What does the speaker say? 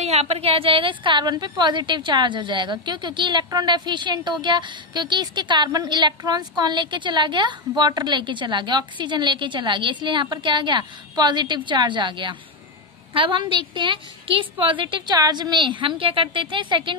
यहाँ पर क्या आ जाएगा, इस कार्बन पे पॉजिटिव चार्ज हो जाएगा। क्यों? क्योंकि इलेक्ट्रॉन डेफिशिएंट हो गया, क्योंकि इसके कार्बन इलेक्ट्रॉन्स कौन लेके चला गया, वाटर लेके चला गया, ऑक्सीजन लेके चला गया, इसलिए यहाँ पर क्या आ गया, पॉजिटिव चार्ज आ गया। अब हम देखते हैं कि इस पॉजिटिव चार्ज में हम क्या करते थे, सेकंड।